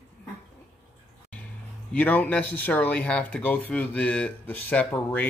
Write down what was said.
You don't necessarily have to go through the separation.